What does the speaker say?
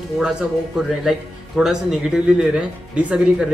थोड़ा सा वो कर रहे हैं, लाइक थोड़ा सा नेगेटिवली ले रहे हैं, डिसएग्री कर रहे हैं।